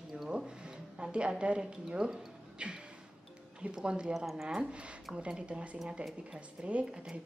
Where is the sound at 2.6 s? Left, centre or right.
Right.